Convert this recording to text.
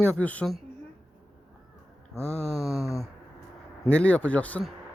Yapıyorsun? Aa, neli yapacaksın?